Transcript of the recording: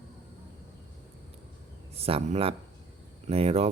สำหรับ ในรอบ